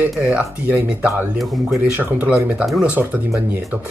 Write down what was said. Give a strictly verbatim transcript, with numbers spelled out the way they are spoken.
Eh, attira i metalli o comunque riesce a controllare i metalli, una sorta di magneto.